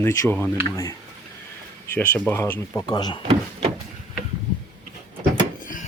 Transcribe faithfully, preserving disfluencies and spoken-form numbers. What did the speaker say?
Нічого немає. Ще ще багажник покажу.